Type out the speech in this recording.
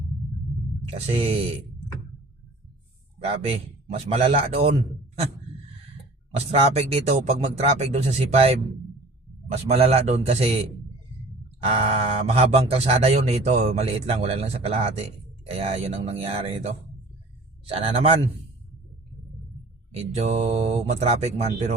Kasi grabe, mas malala doon. Mas traffic dito pag mag-traffic doon sa C5, mas malala doon kasi mahabang kalsada yon dito, maliit lang, wala lang sa kalahati. Kaya yun ang nangyari nito. Sana naman medyo matraffic man pero.